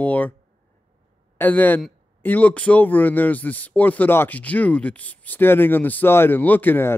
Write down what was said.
And then he looks over and there's this Orthodox Jew that's standing on the side and looking at